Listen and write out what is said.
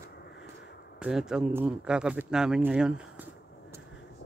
Ito ang kakabit namin ngayon.